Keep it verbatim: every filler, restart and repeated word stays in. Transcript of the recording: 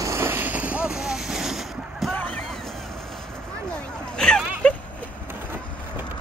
Oh, I'm gonna try that.